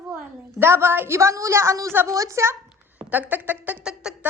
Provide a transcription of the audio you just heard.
Давай, Івануля, ану заводься. Так.